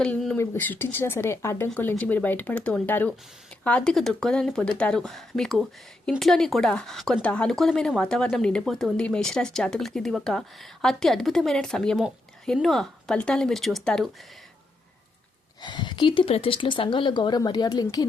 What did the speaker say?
మీకు సృష్టించినా సరే అడ్డంకుల నుంచి మీరు బయటపడుతూ ఉంటారు. ఆర్థిక దృక్పథాన్ని పొందుతారు. మీకు ఇంట్లోని కూడా కొంత అనుకూలమైన వాతావరణం నిండిపోతుంది. మేషరాశి జాతకులకి ఇది ఒక అతి అద్భుతమైన సమయము. ఎన్నో ఫలితాలను మీరు చూస్తారు. కీర్తి ప్రతిష్టలు, సంఘాల్లో గౌరవ మర్యాదలు ఇంకే.